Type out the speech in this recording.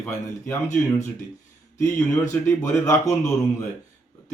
Finally ती आमची university, ती युनिवर्सिटी बरी राखून दवरूंक जाय.